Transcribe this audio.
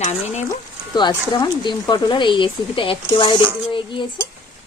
নামিয়ে নেব। তো আজকের আমার ডিম পটলের এই রেসিপিটা একেবারে রেডি হয়ে গিয়েছে।